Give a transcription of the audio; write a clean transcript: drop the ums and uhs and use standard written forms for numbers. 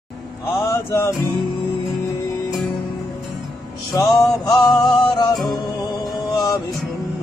আজ আমি সব হারানো, আমি শূন্য।